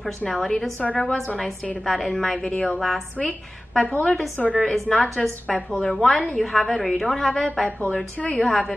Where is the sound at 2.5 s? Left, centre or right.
Centre.